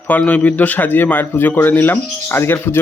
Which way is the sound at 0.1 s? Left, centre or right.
Left.